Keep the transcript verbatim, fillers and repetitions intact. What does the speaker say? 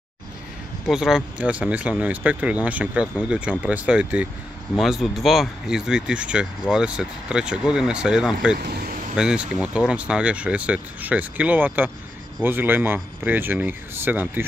Pozdrav, ja sam Mislav Inspektor i u današnjem kratkom videu ću vam predstaviti Mazdu dva iz dvije tisuće dvadeset treće godine sa jedan pet benzinskim motorom snage šezdeset šest kilovata. Vozilo ima prijeđenih sedam.